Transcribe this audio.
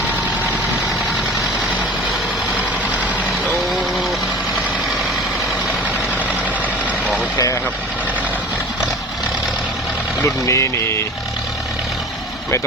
โอ้ ของแท้ครับ รุ่นนี้นี่ ไม่ต้